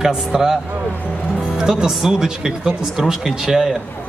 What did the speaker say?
Костра. Кто-то с удочкой, кто-то с кружкой чая.